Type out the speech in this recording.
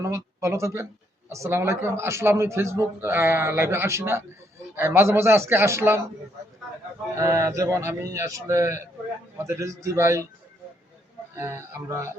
ধন্যবাদ, ভালো থাকবেন। আসসালামু আলাইকুম। আসলে আমি ফেসবুক লাইভে আসি না, মাঝে মাঝে আজকে আসলাম। যেমন আমি আসলে আমাদের রেজুদ্দি ভাই, আমরা।